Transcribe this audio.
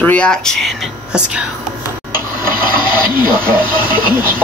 Reaction. Let's go.